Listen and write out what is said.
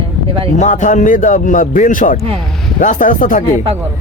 মাথার মেদ brain shot, হ্যাঁ। রাস্তা রাস্তা থাকে। হ্যাঁ, পাগল।